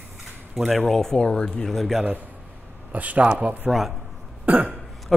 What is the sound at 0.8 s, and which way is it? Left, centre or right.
Speech, centre.